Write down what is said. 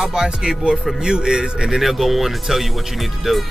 I buy a skateboard from you is, and then they'll go on and tell you what you need to do.